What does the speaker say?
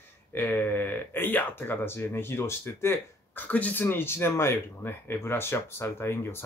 えいやって形でね、披露してて、確実に1年前よりもね、ブラッシュアップされた演技をさ